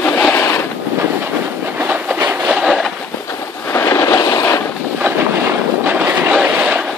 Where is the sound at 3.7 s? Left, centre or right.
Left.